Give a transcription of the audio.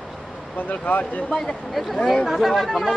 그만들 가 이제. 네. 밥.